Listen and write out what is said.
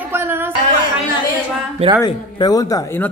Cuando no se Mira, ve, pregunta, ¿y no